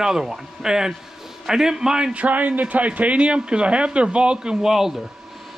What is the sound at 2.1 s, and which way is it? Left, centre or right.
A man's voice, right.